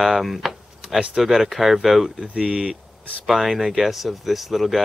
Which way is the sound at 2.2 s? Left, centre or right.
Right.